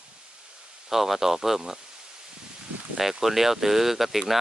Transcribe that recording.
ท่อมาต่อเพิ่มครับ แต่คนเดียวถือกระติกน้ำ